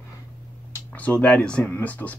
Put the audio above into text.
So that is him, Mr.